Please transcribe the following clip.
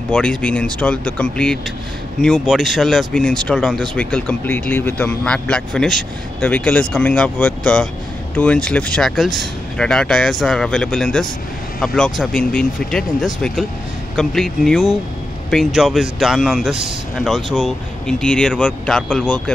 Body's been installed. The complete new body shell has been installed on this vehicle completely with a matte black finish. The vehicle is coming up with 2-inch lift shackles. Radar tires are available in this. Hub locks have been fitted in this vehicle. Complete new paint job is done on this, and also interior work, tarpal work,